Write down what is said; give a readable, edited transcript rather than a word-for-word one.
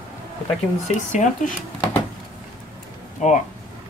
Vou botar aqui no 600. Ó.